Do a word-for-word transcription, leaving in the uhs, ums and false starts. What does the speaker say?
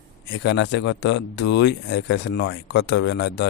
এখানে আছে কত? দুই, এখানে আছে নয়, কত হবে? নয় দশ।